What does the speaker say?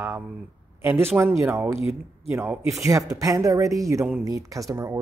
And this one, you know, if you have the Panda already, you don't need customer